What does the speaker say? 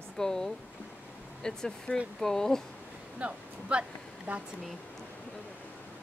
Bowl. It's a fruit bowl. No, but back to me. Okay.